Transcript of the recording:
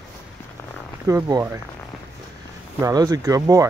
Good boy. Milo's a good boy.